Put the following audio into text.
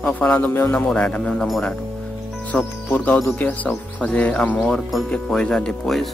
Falando meu namorada, meu namorado. Só por causa do que? Só fazer amor, qualquer coisa, depois.